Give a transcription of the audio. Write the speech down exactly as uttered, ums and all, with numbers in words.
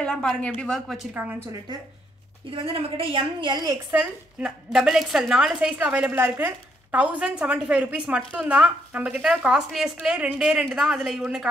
எல்லாம் பாருங்க எப்படி ஒர்க் வச்சிருக்காங்கன்னு சொல்லிட்டு. இது வந்து நம்மக்கிட்ட M L X L double X L நாலு சைஸில் அவைலபிளாக இருக்குது. Thousand seventy five rupees மட்டும்தான். நம்மக்கிட்ட காஸ்ட்லியஸ்ட்லேயே ரெண்டே ரெண்டு தான். அதில் ஒன்று.